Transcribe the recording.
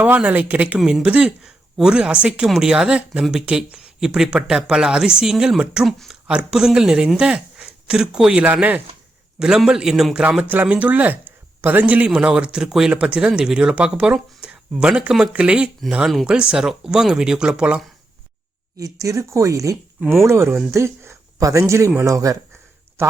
நிலை கிடைக்கும் என்பது ஒரு அசைக்க முடியாத நம்பிக்கை. இப்படிப்பட்ட பல அதிசயங்கள் மற்றும் அற்புதங்கள் நிறைந்த திருக்கோயிலான விளம்பல் என்னும் கிராமத்தில் அமைந்துள்ள பதஞ்சலி மனோகர் திருக்கோயிலை பற்றி தான் இந்த வீடியோவில் பார்க்க போகிறோம். வணக்க மக்களே, நான் உங்கள் சரோ. வாங்க வீடியோக்குள்ளே போகலாம். இத்திருக்கோயிலின் மூலவர் பதஞ்சலி மனோகர்.